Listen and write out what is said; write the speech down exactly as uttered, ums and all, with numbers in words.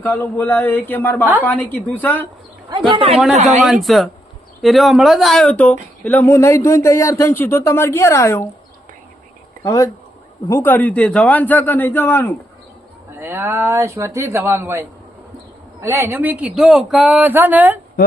ખાલો બોલાવ્યો એ કે મારા બાપાને કીધું છે કે તમને જવાન છે. એ રહ્યો હમણાં જ આવ્યો તો, એટલે હું નહીં ધોઈને તૈયાર થઈને સીધો તમારે ઘેર આવ્યો. હવે શું કર્યું તે, જવાન છે કે નહીં જવાનું? અલ્યા, શોથી જવાનું હોય? એટલે એને મેં કીધું કે છે ને.